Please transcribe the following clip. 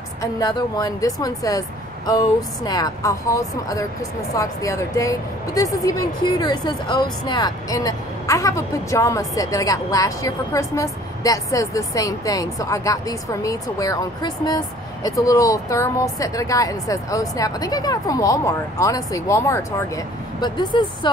Another one. This one says, oh snap. I hauled some other Christmas socks the other day, but this is even cuter. It says, oh snap. And I have a pajama set that I got last year for Christmas that says the same thing. So I got these for me to wear on Christmas. It's a little thermal set that I got, and it says, oh snap. I think I got it from Walmart, honestly, Walmart or Target. But this is so